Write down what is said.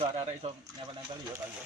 Arek-arek iso nempel-nempel ya kali ya.